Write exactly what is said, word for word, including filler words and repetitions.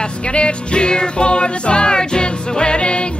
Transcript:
And it's cheer for the sergeant's wedding.